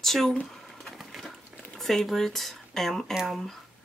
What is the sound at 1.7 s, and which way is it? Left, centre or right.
Speech, centre.